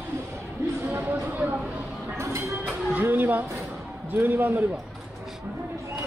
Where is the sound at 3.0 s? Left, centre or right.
Right.